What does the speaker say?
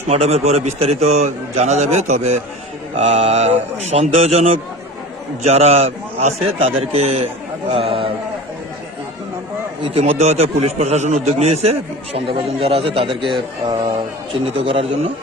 পোস্টমর্টমের পরে বিস্তারিত জানা যাবে। তবে সন্দেহজনক যারা আছে তাদেরকে ইতিমধ্যে হয়তো পুলিশ প্রশাসন উদ্যোগ নিয়েছে সন্দেহভাজন যারা আছে তাদেরকে চিহ্নিত করার জন্য।